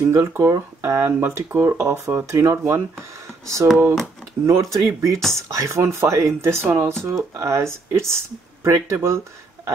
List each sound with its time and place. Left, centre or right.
0.0 s speech: right
0.9 s speech: right